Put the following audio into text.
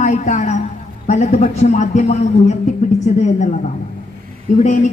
ആയിട്ടാണ് വലതുപക്ഷ മാധ്യമങ്ങൾ ഉയർത്തിപ്പിടിച്ചത് എന്നുള്ളതാണ്. ഇവിടെ എനിക്ക്.